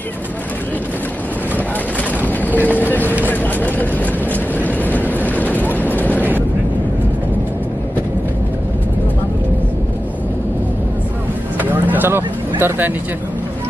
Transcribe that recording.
चलो उतरते हैं नीचे।